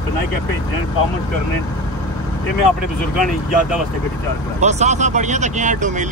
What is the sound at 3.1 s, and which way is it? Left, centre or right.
Speech, centre.